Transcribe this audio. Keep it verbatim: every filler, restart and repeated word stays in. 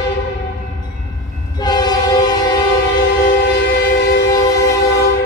(no speech)